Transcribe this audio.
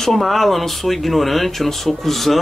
Sou mala, eu não sou ignorante, eu não sou cuzão.